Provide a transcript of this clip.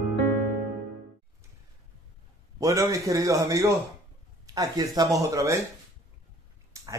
Bueno, mis queridos amigos, aquí estamos otra vez.